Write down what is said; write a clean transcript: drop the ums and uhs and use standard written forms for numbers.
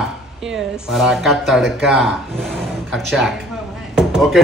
Yes. Paratha tadka खचाक. Okay.